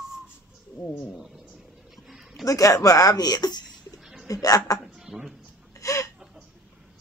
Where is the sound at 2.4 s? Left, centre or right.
Left.